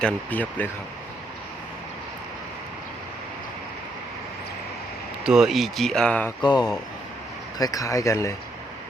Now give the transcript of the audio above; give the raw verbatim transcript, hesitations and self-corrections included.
กันเปียบเลยครับ ตัว E G R ก็คล้ายๆกันเลย